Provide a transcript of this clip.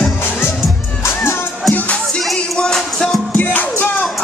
Now you see what I'm talking about.